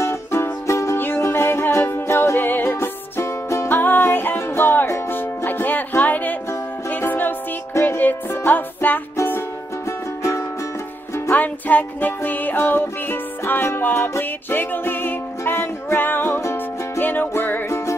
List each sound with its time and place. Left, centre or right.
0.0 s music: left
0.9 s music: left
3.6 s music: left
11.2 s music: left
16.3 s music: left
17.0 s music: left